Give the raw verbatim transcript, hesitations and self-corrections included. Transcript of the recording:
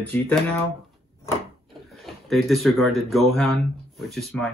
Vegeta now. They disregarded Gohan, which is my